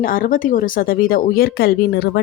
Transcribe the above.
61% உயர்கல்வி நிறுவன.